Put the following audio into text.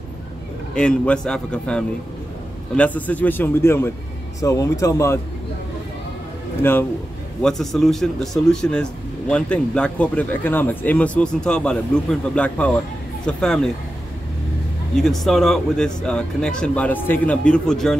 in West Africa, family. And that's the situation we're dealing with. So when we talk about, you know, what's the solution? The solution is one thing: Black cooperative economics. Amos Wilson talked about it, Blueprint for Black Power. So family, you can start out with this connection by just taking a beautiful journey.